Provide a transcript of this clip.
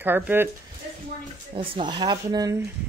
Carpet. That's not happening.